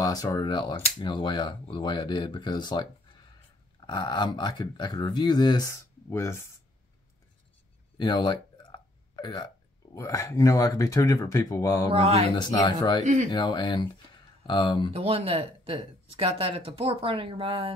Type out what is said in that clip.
I started out like, you know, the way I did, because like I could review this with, you know, like, you know, I could be two different people while I'm reviewing this knife, right? You know, and the one that's got that at the forefront of your mind.